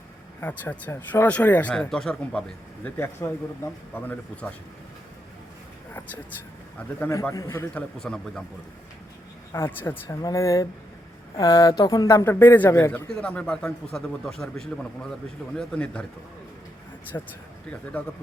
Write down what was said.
আচ্ছা আচ্ছা, সরাসরি আসলে। হ্যাঁ, 10,000 কম পাবে। যেহেতু 100 হয় গরুর দাম পাবেন হলে 85। আচ্ছা আচ্ছা। আর যেহেতু আমি বাট পোষা দিই তাহলে 95 দাম পড়বে। আচ্ছা আচ্ছা, মানে তখন দামটা বেড়ে যাবে আর কি। যাবে। কিন্তু আমি বাড়িতে আমি পোষা দেবো 10,000 বেশি নেবো না, 15,000 বেশি নেবো না, এটা তো নির্ধারিত। আচ্ছা আচ্ছা। ঠিক আছে, এটা তো।